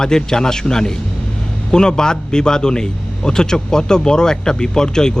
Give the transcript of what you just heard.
আমাদের জানাশোনা নেই, কোনো বাদ বিবাদও নেই, অথচ কত বড় একটা বিপর্যয়।